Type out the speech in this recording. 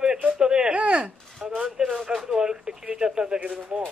ちょっとね、アンテナの角度悪くて切れちゃったんだけれども。